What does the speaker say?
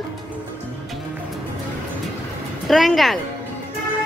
Triangle.